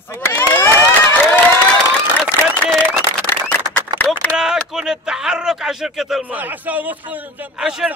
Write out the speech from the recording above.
بس بدي بكره يكون التحرك على شركة المي. 10:30. على.